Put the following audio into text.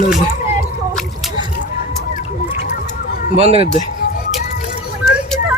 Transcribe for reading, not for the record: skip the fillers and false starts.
বন্ধ করে দে।